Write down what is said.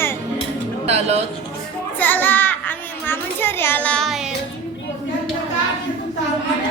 आलो. चला, आम्ही मामाच्या घरी आला आहे.